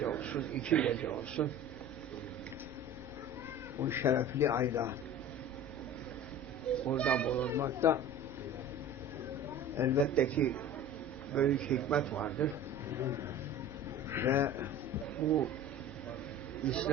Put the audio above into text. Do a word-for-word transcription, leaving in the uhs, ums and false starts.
Olsun, iki gece olsun. Bu şerefli ayda burada bulunmakta elbette ki büyük hikmet vardır. Ve bu İslam.